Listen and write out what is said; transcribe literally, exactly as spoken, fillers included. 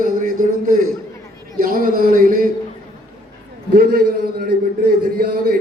அதனைத் தொடர்ந்து யாகதாலையிலே பூஜைகளானது நடைபெற்று சரியாக.